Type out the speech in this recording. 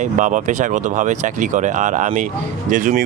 বাবা পেশাগতভাবে চাকরি করে, আর আমি যে জমি।